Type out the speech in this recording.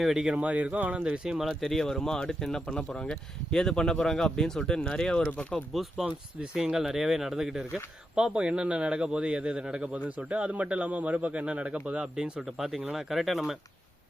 வெடிக்கிற மாதிரி இருக்கும். ஆனால் அந்த விஷயமெல்லாம் தெரிய வருமா, அடுத்து என்ன பண்ண போகிறாங்க, ஏது பண்ண போகிறாங்க அப்படின்னு சொல்லிட்டு நிறைய ஒரு பக்கம் பூஸ் பாம்ஸ் விஷயங்கள் நிறையவே நடந்துக்கிட்டு இருக்குது. பார்ப்போம் என்னென்ன நடக்க போகுது, எது எது நடக்க போகுதுன்னு சொல்லிட்டு. அது மட்டும் இல்லாமல் மறுபக்கம் என்ன நடக்க போகுது அப்படின்னு சொல்லிட்டு பார்த்தீங்கன்னா கரெக்டாக நம்ம